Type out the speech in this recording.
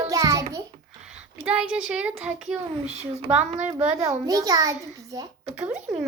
Geldi. Bir de ayrıca şöyle takıyormuşuz. Ben bunları böyle olunca. Ne geldi bize? Bakabilir miyim?